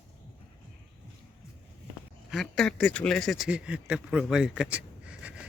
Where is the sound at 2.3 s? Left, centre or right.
Centre.